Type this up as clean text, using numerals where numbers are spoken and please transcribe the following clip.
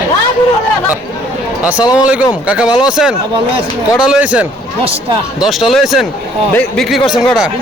আসসালামু আলাইকুম কাকা, ভালো আছেন? কটা লয়েছেন? 10টা। 10টা লয়েছেন? বিক্রি করছেন কটা?